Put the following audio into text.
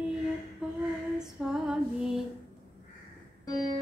Ayyappa Swami.